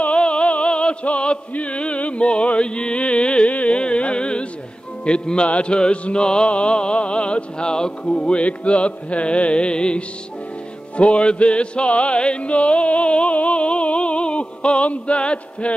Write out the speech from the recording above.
A few more years. It matters not how quick the pace, for this I know, on that